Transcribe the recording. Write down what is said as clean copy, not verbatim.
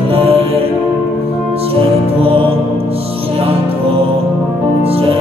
Ciepło, światło.